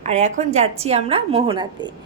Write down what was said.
আর এখন যাচ্ছি আমরা মোহনাতে।